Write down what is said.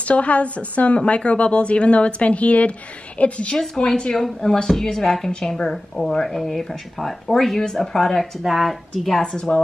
Still has some micro bubbles even though it's been heated. It's just going to, unless you use a vacuum chamber or a pressure pot or use a product that degasses well.